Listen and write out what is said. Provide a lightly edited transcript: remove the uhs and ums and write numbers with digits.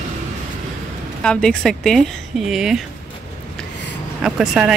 आप देख सकते हैं ये आपका सारा।